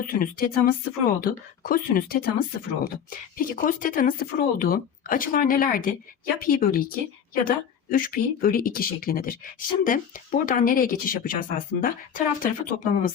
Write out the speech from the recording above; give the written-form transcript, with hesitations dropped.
Kosinüs tetamız 0 oldu. Kosinüs tetamız 0 oldu. Peki kos teta'nın 0 olduğu açılar nelerdi? Ya pi bölü 2 ya da 3 pi bölü 2 şeklindedir. Şimdi buradan nereye geçiş yapacağız aslında? Taraf tarafa toplamamız.